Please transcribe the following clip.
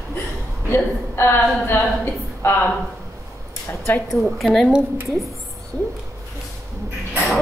Yes, and it's. I try to. Can I move this here?